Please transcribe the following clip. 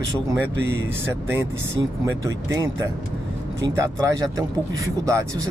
Pessoa com 1,75 m, 1,80 m, quem está atrás já tem um pouco de dificuldade. Se você